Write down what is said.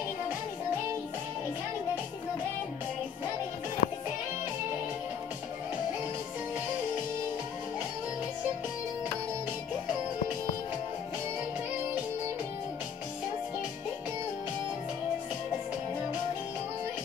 Around me so days, and counting the days since November. Loving is good as they say. Now I'm so lonely. Oh, I wish I find a love that could hold me. Now I'm crying in my room, so skeptical. But still I want it more.